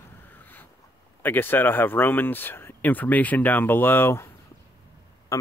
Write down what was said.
Like I said, I'll have Roman's information down below. I'm